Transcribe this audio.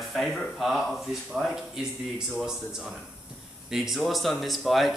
My favorite part of this bike is the exhaust that's on it. The exhaust on this bike